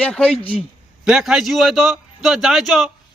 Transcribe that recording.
ખાઈ જી. બે ખાઈ ગયું હોય તો જાય છો.